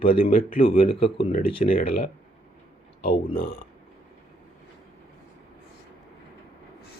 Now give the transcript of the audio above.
10 మెట్లు వెనుకకు నడిచిన యెడల అవునా?